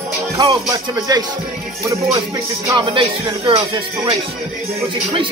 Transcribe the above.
Caused by intimidation, when the boys mix his combination and the girl's inspiration, which increases.